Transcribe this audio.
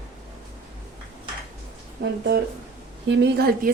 नंतर ही मी घालतीये.